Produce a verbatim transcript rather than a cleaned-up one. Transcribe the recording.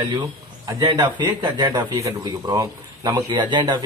Value adjoint of A adjoint of A கண்டுபிடிக்க போறோம். நமக்கு அட்ஜாயிண்ட் ஆஃப்.